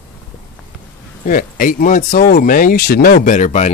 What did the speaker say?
You're 8 months old, man. You should know better by